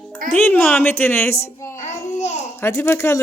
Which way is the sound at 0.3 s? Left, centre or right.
Left.